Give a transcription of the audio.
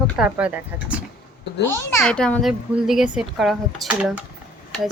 তারপরে দেখাচ্ছি। এটা আমাদের ভুল দিকে সেট করা হচ্ছিল, তাই।